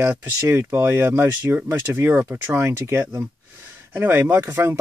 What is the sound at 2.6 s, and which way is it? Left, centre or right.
Speech, right.